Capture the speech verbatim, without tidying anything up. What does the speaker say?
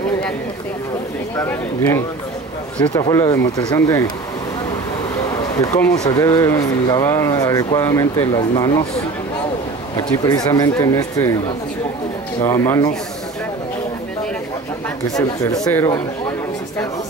Bien, pues esta fue la demostración de, de cómo se deben lavar adecuadamente las manos. Aquí precisamente en este lavamanos, que es el tercero.